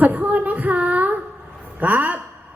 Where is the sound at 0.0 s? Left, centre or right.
Right.